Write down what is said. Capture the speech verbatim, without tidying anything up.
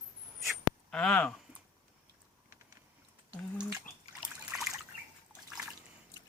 อ้าว